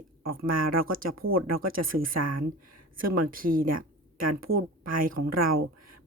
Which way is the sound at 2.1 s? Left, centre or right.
Right.